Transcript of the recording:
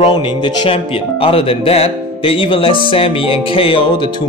Dethroning the champion. Other than that, they even let Sami and KO, the two